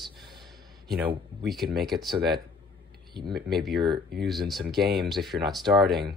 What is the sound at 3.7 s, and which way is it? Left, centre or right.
Speech, centre.